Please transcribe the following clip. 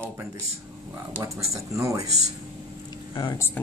Open this. What was that noise? Oh, it's the